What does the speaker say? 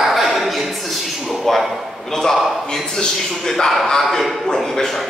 它也跟粘滞系数有关。我们都知道，粘滞系数越大的，它越不容易被甩。